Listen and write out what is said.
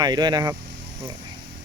ม่ด้วยนะครับ